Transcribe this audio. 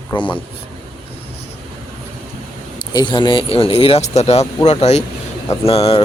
প্রমাণ। এইখানে মানে এই রাস্তাটা পুরাটাই আপনার।